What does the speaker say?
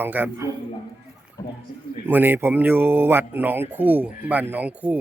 องครับ มื้อนี้ผมอยู่วัดหนองคูบ้านหนองคู